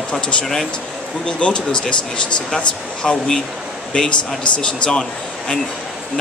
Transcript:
Poitou-Charentes, we will go to those destinations. So that's how we base our decisions on. And